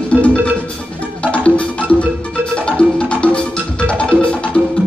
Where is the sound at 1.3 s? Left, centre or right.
Left.